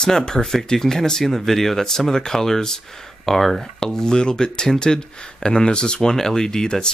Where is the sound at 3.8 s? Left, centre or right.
Centre.